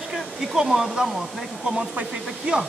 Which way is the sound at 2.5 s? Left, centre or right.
Right.